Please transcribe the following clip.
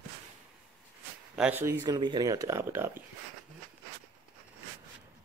Actually, he's going to be heading out to Abu Dhabi.